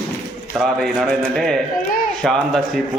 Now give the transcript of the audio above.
తర్వాత ఈనాడు ఏంటంటే Shan the sheep.